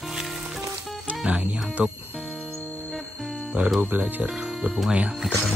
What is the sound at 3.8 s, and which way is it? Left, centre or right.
Speech, right.